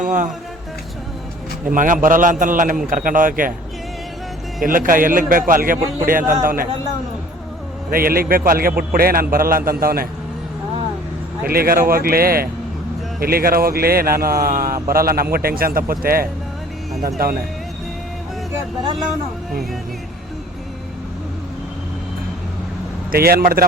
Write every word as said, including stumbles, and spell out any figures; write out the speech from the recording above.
ನಿಮ್ಮ ಮಗ ಬರಲ್ಲ ಅಂತನಲ್ಲ ನಿಮ್ಗೆ ಕರ್ಕೊಂಡು ಹೋಗೋಕೆ. ಎಲ್ಲಕ್ಕ ಎಲ್ಲಿಗೆ ಬೇಕು ಅಲ್ಲಿಗೆ ಬಿಟ್ಬಿಡಿ ಅಂತಂತವನೆ. ಬರಲ್ಲ ಅವನು. ಅದೇ ಎಲ್ಲಿಗೆ ಬೇಕು ಅಲ್ಲಿಗೆ ಬಿಟ್ಬಿಡಿ, ನಾನು ಬರಲ್ಲ ಅಂತಂತವನೆ. ಹಾಂ. ಎಲ್ಲಿಗಾರ ಹೋಗ್ಲಿ, ಎಲ್ಲಿಗಾರ ಹೋಗ್ಲಿ, ನಾನು ಬರಲ್ಲ, ನಮಗೂ ಟೆನ್ಷನ್ ತಪ್ಪುತ್ತೆ ಅಂತಂತವನೆ. ಅದಕ್ಕೆ ಬರಲ್ಲ ಅವನು. ಹ್ಞೂ ಹ್ಞೂ ಹ್ಞೂ ಏನು ಮಾಡ್ತೀರಾ?